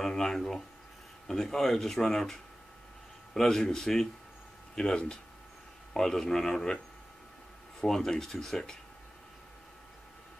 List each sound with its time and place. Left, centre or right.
0.0 s speech: centre
3.3 s speech: centre
7.8 s speech: centre